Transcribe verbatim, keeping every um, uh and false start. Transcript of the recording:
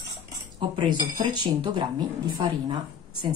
Ho preso trecento grammi di farina senza.